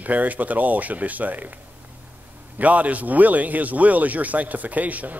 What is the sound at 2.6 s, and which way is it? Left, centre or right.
Speech, right.